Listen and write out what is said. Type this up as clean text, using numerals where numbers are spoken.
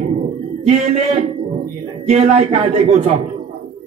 केले केलाई काटेको छ?